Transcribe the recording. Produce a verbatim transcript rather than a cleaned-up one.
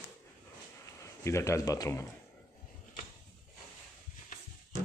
ಇದು attach bathroom.